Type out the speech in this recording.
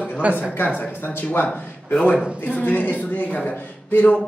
Que no les alcanza, que están chihuahua. Pero bueno, esto tiene que cambiar. Pero